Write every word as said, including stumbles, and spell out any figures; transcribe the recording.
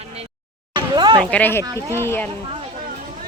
เพิ่นก็ได้เฮ็ดพิธีอัน